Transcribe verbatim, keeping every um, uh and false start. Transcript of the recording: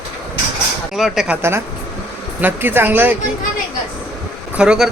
चांगलं वाटतं खाताना, नक्की चांगलं आहे की खरोखर.